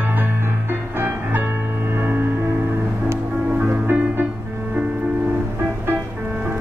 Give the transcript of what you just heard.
(no speech)